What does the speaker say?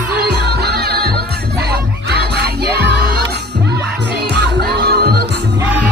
I like you.